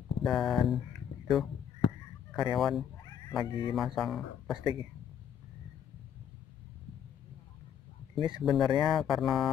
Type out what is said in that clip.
Dan itu karyawan lagi masang plastik. Ini sebenarnya karena